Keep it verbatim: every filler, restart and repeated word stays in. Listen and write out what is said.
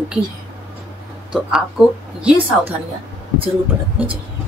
है, तो आपको ये सावधानियां जरूर बरतनी चाहिए।